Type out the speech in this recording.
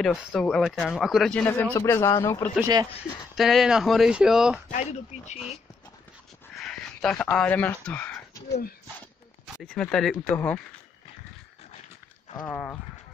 S tou elektrárnou. Akorát, že nevím, co bude za mnou, protože ten jde na hory, že jo? Já jdu do píči. Tak a jdeme na to. Teď jsme tady u toho. A.